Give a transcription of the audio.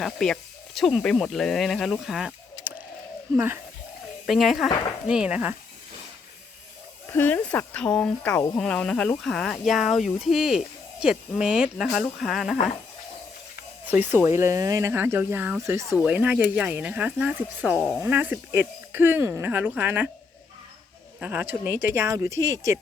เปียกชุ่มไปหมดเลยนะคะ ลูกค้า มา เป็นไงคะนี่นะคะ พื้นสักทองเก่าของเรานะคะ ลูกค้ายาวอยู่ที่ 7 เมตรนะคะ ลูกค้านะคะ สวยๆเลยนะคะ ยาวๆสวยๆหน้าใหญ่ๆนะคะ หน้า 12 หน้า 11 ครึ่งนะคะ ลูกค้านะ นะคะ ชุดนี้จะยาวอยู่ที่